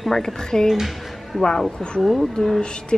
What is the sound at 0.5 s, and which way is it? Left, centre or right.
Speech, centre.